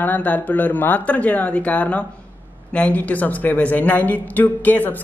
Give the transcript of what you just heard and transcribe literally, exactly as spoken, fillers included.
കാണാൻ താല്പര്യമുള്ളവർ മാത്രം ചെയ്താൽ മതി. കാരണം ninety two subscribers, ninety two K.